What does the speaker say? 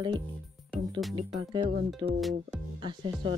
Untuk dipakai untuk aksesoris.